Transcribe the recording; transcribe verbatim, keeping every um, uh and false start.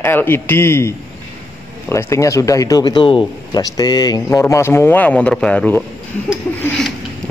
L E D. Lightingnya sudah hidup itu, lighting normal semua, motor baru kok.